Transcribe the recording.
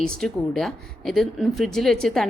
Taste കൂടുക. ഇത് ഫ്രിഡ്ജിൽ വെച്ച്.